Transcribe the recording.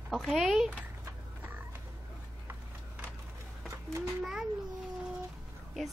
Okay? Mommy. Yes.